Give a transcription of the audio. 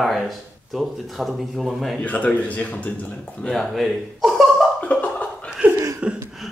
Is. Toch? Dit gaat ook niet heel lang mee. Je gaat ook je gezicht van tintelen. Ja, weet ik.